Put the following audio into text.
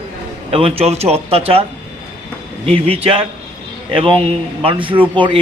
এবং চলছে অত্যাচার, নির্বিচার এবং মানুষের উপর।